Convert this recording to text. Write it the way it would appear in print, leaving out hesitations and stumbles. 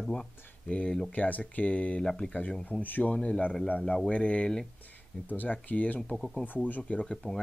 Lo que hace que la aplicación funcione, la URL. Entonces aquí es un poco confuso, quiero que pongan.